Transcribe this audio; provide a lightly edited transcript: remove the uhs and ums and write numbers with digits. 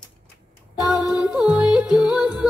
Lòng thôi Chúa.